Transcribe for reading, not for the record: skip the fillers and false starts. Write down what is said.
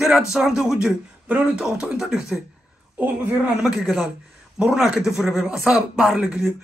Hadda salaamta ugu jiray banooni inta qabto inta dhigtay oo wuxuu fiirinaa nimankii gadaale, Brunaa ka dafi rabay, asaa baxar la geliyay.